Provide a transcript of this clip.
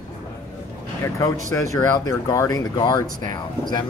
Yeah, Coach says you're out there guarding the guards now. Does that